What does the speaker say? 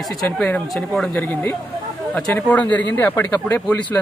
చనిపోవడం జరిగింది. అప్పటికప్పుడే పోలీసులు.